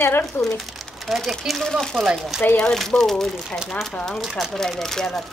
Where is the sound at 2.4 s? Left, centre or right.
Left.